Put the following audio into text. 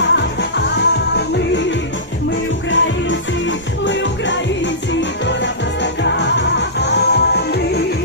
А ми українці, доля в нас така. А ми.